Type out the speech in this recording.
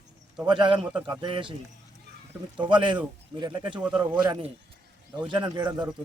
తొవ్వ జాగాను మొత్తం కబ్జా చేసి ఇటు మీకు తొవ్వలేదు, మీరు ఎట్లకెచ్చి పోతారో ఓరి అని దౌర్జన్యం చేయడం జరుగుతుంది.